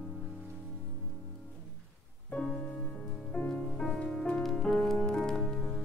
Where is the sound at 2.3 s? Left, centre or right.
Centre.